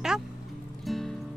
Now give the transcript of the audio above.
এটা।